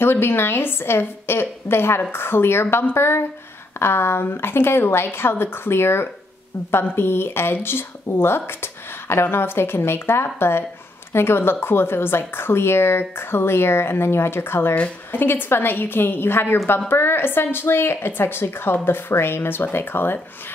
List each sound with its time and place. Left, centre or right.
0.0 s a woman's voice: left